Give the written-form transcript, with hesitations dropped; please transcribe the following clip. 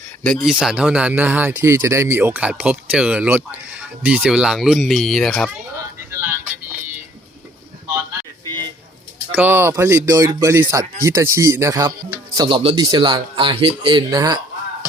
แดนอีสานเท่านั้นนะฮะที่จะได้มีโอกาสพบเจอรถ ดีเซลรางรุ่นนี้นะครับ ก็ผลิตโดยบริษัทฮิตาชินะครับสำหรับรถดีเซลราง RHN นะฮะ